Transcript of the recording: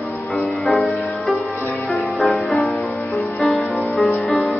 (no speech)